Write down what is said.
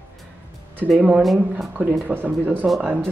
Today morning I couldn't for some reason, so I'm just